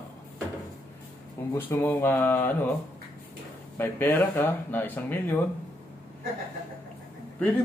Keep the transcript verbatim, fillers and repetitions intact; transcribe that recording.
Kung gusto mo uh, ano, may pera ka na isang milyon, pwede.